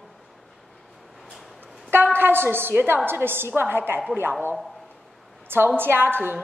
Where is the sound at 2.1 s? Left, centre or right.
Right.